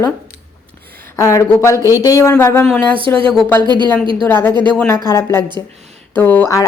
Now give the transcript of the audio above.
আর গোপালকে এইটাই আমার বারবার মনে আসছিলো যে গোপালকে দিলাম কিন্তু রাধাকে দেবো না, খারাপ লাগছে। তো আর।